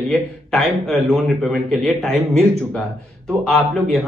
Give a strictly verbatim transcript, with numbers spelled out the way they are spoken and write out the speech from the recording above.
लिए time, loan repayment के लिए टाइम मिल चुका है। तो आप लोग यहाँ।